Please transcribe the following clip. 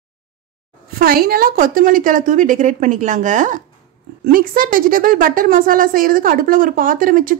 ஃபைனலாக கொத்தமல்லி தழை தூவி டெக்கரேட் பண்ணிக்கலாங்க. Mixed vegetable butter masala செய்கிறதுக்கு அடுப்பில் ஒரு பாத்திரம் வச்சு.